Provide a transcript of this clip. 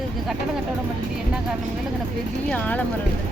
கட்டடம் கட்ட விட மாட்டேங்குது, என்ன காரணம்? இல்லைங்க, பெரிய ஆலமரம்.